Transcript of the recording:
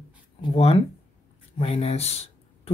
1 minus.